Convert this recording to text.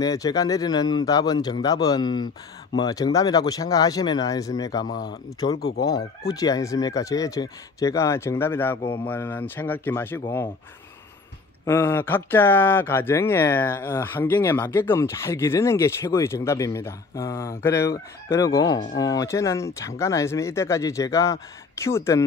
네, 제가 내리는 답은 정답은 뭐 정답이라고 생각하시면 아니습니까? 뭐 좋을 거고 굳이 아니습니까? 제가 정답이라고 뭐는 생각지 마시고 각자 가정의 환경에 맞게끔 잘 기르는 게 최고의 정답입니다. 그리고 저는 잠깐 아니으면 이때까지 제가 키웠던.